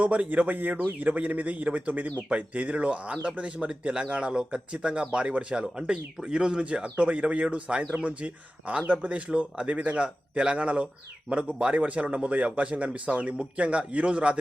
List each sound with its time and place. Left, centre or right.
0.0 s speech: right
2.3 s speech: right